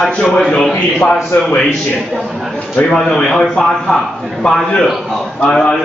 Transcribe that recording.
就会容易发生危险，容易发生危险，它会发烫、发热，发热。